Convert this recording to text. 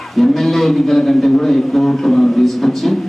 MLA ఎన్నికల కంటే కూడా ఎక్కువ ఓట్లు మనం తీసుకొచ్చి.